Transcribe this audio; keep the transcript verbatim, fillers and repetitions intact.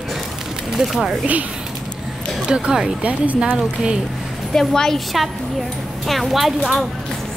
Dakari. Dakari, that is not okay. Then why you shop here? And why do I?